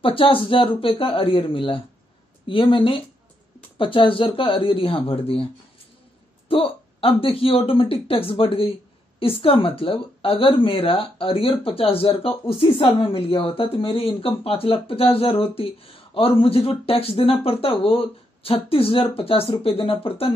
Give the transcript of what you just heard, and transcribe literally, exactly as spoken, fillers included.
पचास हजार रुपए का अरियर मिला, ये मैंने पचास हजार का अरियर यहां भर दिया। तो अब देखिए ऑटोमेटिक टैक्स बढ़ गई। इसका मतलब अगर मेरा अरियर पचास हजार का उसी साल में मिल गया होता तो मेरी इनकम पांच लाख पचास हजार होती और मुझे जो टैक्स देना पड़ता वो छत्तीस हजार पचास रुपए देना पड़ता।